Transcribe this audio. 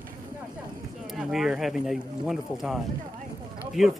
And we are having a wonderful time. Beautiful.